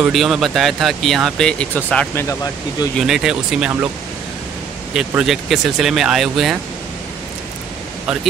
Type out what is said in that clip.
Video में बताया था कि यहाँ पे 160 मेगावाट की जो यूनिट है उसी में हम लोग एक प्रोजेक्ट के सिलसिले में आए हुए हैं। और।